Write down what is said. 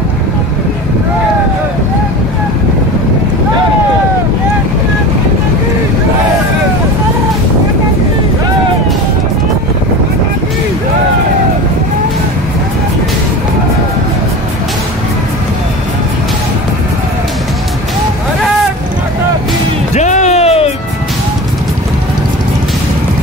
जय।